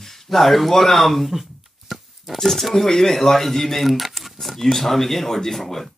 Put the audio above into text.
No, what, just tell me what you mean. Like, do you mean use home again or a different word?